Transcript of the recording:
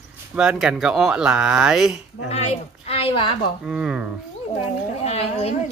บ้านกันก็อ้อหลาย อาย อายหวาบอก โอ้ย อายเอ้ย